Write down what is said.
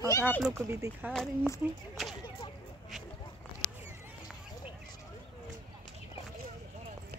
और आप लोग को भी दिखा रही हूँ।